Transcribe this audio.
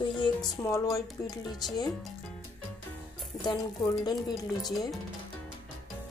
तो ये एक स्मॉल वाइट बीड लीजिए, then golden Beed लीजिए।